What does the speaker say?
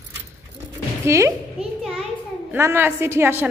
কি? না না, চিঠি আসে।